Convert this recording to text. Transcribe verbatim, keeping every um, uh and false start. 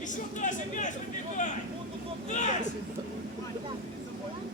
Еще дальше мяч выбегай! Дальше!